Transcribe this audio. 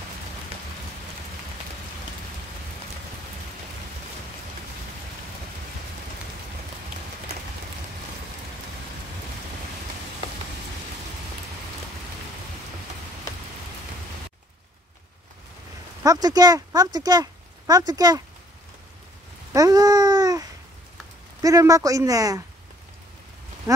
밥 줄게, 밥 줄게, 밥 줄게. 아이고, 비를 맞고 있네.